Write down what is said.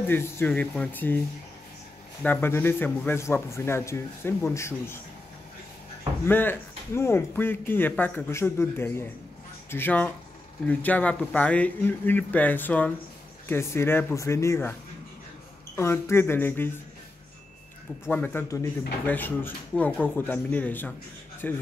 De se repentir, d'abandonner ses mauvaises voies pour venir à Dieu, c'est une bonne chose. Mais nous, on prie qu'il n'y ait pas quelque chose d'autre derrière. Du genre, le diable va préparer une personne qui est célèbre pour venir entrer dans l'église pour pouvoir maintenant donner de mauvaises choses ou encore contaminer les gens.